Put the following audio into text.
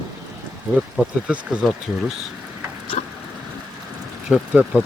Evet, patates kızartıyoruz. Köfte.